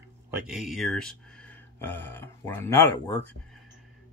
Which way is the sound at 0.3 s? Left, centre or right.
Centre.